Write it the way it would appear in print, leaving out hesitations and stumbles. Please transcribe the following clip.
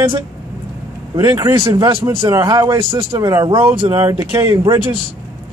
It would increase investments in our highway system and our roads and our decaying bridges.